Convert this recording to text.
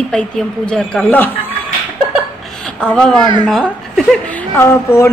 பைத்தியம் பூஜா இருக்காங்களா, அவ வாங்கினா. அவ.